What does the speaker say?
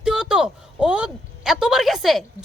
দ্বিতীয়ত ও এতবার গেছে।